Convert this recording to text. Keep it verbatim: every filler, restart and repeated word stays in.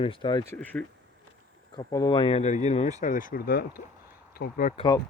Daha hiç şu kapalı olan yerlere girmemişler de şurada toprak kal.